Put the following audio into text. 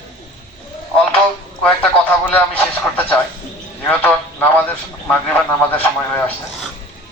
অল্প কয়েকটা কথা বলে আমি শেষ করতে চাই, যেহেতু মাগরিবের নামাজের সময় হয়ে আসছে।